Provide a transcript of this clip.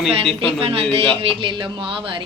Tiffin வந்து எங்கள் வீட்டில் இல்லை, மாவு.